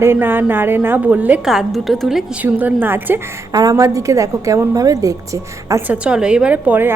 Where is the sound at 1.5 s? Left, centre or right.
Centre.